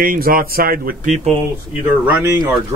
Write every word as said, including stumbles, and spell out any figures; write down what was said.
Games outside with people either running or